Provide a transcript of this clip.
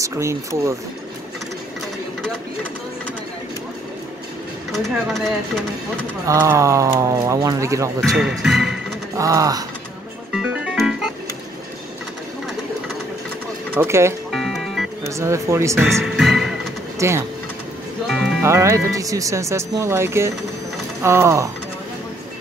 Screen full of. Oh, I wanted to get all the turtles. Ah. Okay. There's another 40 cents. Damn. All right, 52 cents. That's more like it. Oh.